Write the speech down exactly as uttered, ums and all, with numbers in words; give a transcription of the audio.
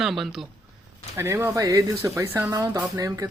ના બનતું. અને એમાં ભાઈ એ દિવસે પૈસા ના હોય તો આપને એમ કે.